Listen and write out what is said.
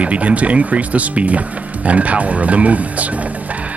Begin to increase the speed and power of the movements.